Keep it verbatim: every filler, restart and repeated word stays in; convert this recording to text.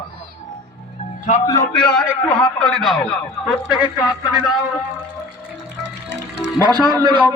ছাত্রছাত্রীরা একটু হাততালি দাও, প্রত্যেকে একটু হাততালি দাও। মশাল।